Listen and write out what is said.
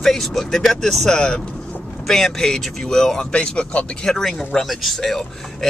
Facebook. They've got this fan page, if you will, on Facebook called the Kettering Rummage Sale.